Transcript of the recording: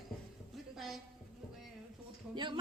ลึกไป เยอะ